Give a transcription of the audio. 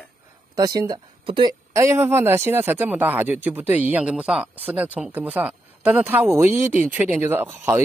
到现在不对，2月份放的，现在才这么大，就不对，营养跟不上，饲料跟不上。但是它唯一一点缺点就是好。